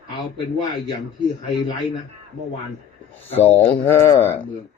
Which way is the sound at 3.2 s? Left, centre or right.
Centre.